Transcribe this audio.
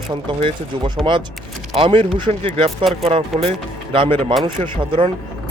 শান্ত হয়েছে যুব সমাজ। আমির হোসেনকে গ্রেপ্তার করার ফলে গ্রামের মানুষের সাধারণ।